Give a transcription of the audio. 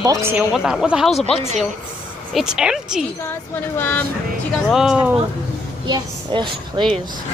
Box Hill? What the hell's a Box Hill? It's empty. Do you guys want to tap on? Yes. Yes, please.